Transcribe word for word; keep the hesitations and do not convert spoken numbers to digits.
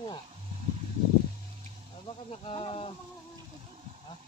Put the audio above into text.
Nga. Ah, baka naka... Ha?